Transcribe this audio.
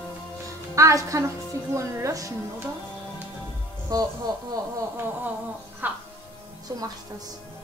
Ah, ich kann noch Figuren löschen, oder? Ho, ho, ho, ho, ho, ho, ho. Ha. So mache ich das.